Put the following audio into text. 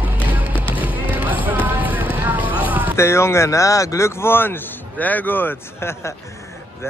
Der Junge, ne? Glückwunsch. Sehr gut.